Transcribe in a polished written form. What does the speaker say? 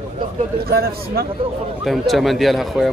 عطيهم الثمن ديالها خويا.